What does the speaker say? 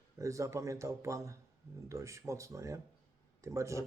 Zapamiętał pan dość mocno, nie? Tym bardziej, że